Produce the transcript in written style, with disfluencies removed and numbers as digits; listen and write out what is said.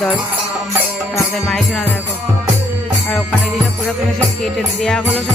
দল। আমাদের মায়ের শোনা দেখো। আর ওখানে যেসব প্রসাদ সব কেটে দেওয়া হলো।